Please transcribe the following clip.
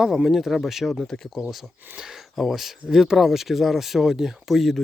А мені треба ще одне таке колесо. А ось відправочки зараз сьогодні поїдуть.